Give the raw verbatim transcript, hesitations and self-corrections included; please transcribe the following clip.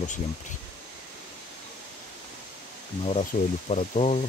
Siempre. Un abrazo de luz para todos.